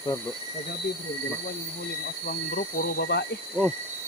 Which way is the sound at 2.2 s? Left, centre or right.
Left.